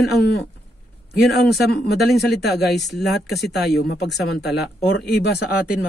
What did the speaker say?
Yun ang sa madaling salita guys, lahat kasi tayo mapagsamantala or iba sa atin.